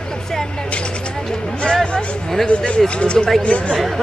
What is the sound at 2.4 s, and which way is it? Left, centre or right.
Speech, left.